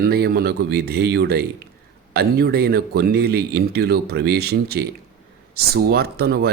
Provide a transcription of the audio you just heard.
నిర్ణయమునకు విధేయుడై అన్యుడైన కొర్నేలి ఇంటిలో ప్రవేశించి సువార్తను.